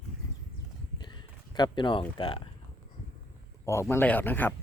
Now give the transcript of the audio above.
ครับพี่น้องก็ ออกมาแล้วนะครับ